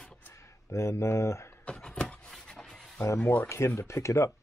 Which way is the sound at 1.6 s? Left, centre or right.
Centre.